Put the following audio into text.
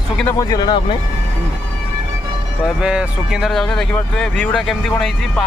ସୁକିନ୍ଦା ପହଞ୍ଚିଗଲେ ନା ଆପଣ? ତ ଏବେ ସୁକିନ୍ଦାରେ ଯାଉଛେ, ଦେଖିପାରୁଥିବେ ଭିଉଟା କେମିତି କ'ଣ ହେଇଛି।